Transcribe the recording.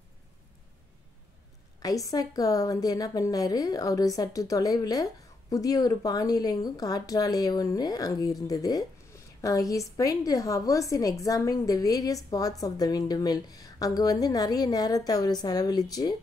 Isaac வந்து என்ன பண்ணார்? அவர் சற்று தொலைவில் புதிய ஒரு பாணியில எங்கும் காற்றாலைய ஒன்று அங்கே இருந்தது. He spent hours in examining the various parts of the windmill. அங்கே வந்து நிறைய நேரத்தை அவர் செலவழித்து.